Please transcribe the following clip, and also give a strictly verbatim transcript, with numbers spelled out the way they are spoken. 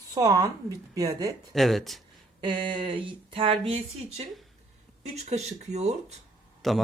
Soğan bir, bir adet. Evet. Ee, terbiyesi için üç kaşık yoğurt. Tamam.